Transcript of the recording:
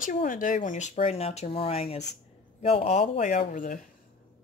What you want to do when you're spreading out your meringue is go all the way over the